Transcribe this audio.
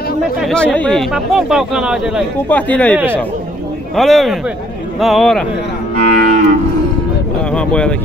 É isso aí. Pra bombar o canal dele aí. Compartilha aí, pessoal. Valeu, gente. Na hora. Ah, uma boiada aqui.